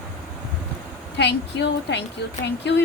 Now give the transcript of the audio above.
Thank you, thank you, thank you.